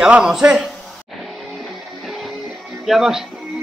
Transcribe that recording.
Vamos, ¿eh? Llevamos.